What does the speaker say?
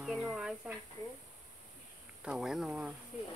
Que no hay zancudo. Está bueno. Sí.